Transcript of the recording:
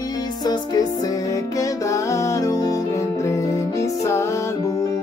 Risas que se quedaron entre mis álbumes.